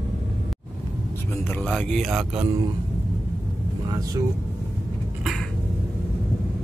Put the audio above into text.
Sebentar lagi akan masuk.